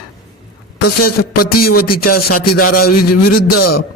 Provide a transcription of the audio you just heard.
तसेच पती व तिच्या साथीदाराविरुद्ध.